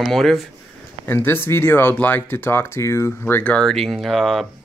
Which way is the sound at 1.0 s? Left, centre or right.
Left.